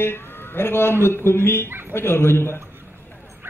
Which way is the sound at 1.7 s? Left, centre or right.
Right.